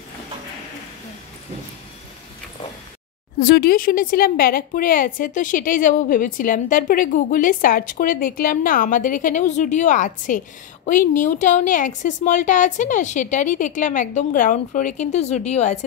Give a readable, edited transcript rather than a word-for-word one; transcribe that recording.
জুডিও শুনেছিলাম ব্যারাকপুরে আছে, তো সেটাই যাব ভেবেছিলাম। তারপরে গুগলে সার্চ করে দেখলাম না, আমাদের এখানেও জুডিও আছে। ওই নিউ টাউনে অ্যাক্সিস মলটা আছে না, সেটারই দেখলাম একদম গ্রাউন্ড ফ্লোরে কিন্তু জুডিও আছে।